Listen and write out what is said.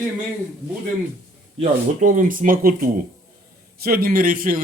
Ми будемо як, готовим смакоту. Сьогодні ми вирішили.